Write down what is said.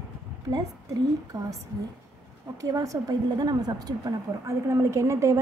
Plus 3 cos A. ஓகேவா? So இப்போ இதில் தான் நம்ம சப்ஸ்டியூட் பண்ண போகிறோம். அதுக்கு நம்மளுக்கு என்ன தேவை?